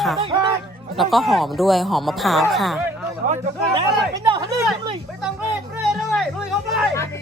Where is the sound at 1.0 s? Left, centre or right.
Centre.